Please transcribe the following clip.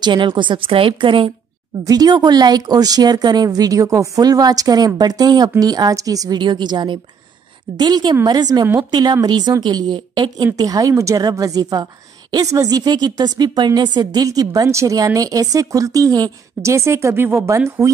Channel को subscribe करें, video को लाइक और शेयर करें, वीडियो को फुल वॉच करें। बढ़ते हैं अपनी आज की इस वीडियो की जानिब। दिल के मर्ज़ में मुब्तला मरीजों के लिए एक इंतहाई मुजर्रब वजीफ़ा। इस वजीफ़े की तस्बीह पढ़ने से दिल की बंद शरियानें ऐसे खुलती हैं जैसे कभी वो बंद हुई।